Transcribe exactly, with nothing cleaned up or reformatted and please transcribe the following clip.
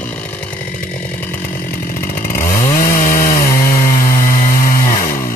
(no speech)